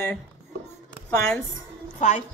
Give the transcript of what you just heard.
Fans, 5.